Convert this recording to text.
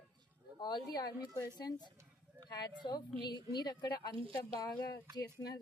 All the army persons, hats off. మీరు అక్కడ అంత బాగా చేస్తున్నారు.